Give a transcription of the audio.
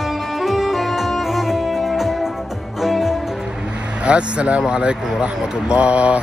السلام عليكم ورحمة الله.